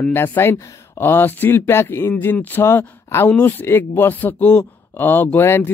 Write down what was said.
Honda Shine seal pack engine छ। आउनुहोस्, एक वर्षको ग्यारेन्टी।